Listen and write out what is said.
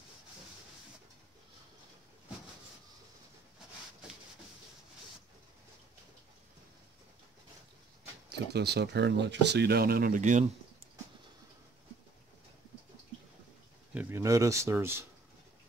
Tip this up here and let you see down in it again. If you notice, there's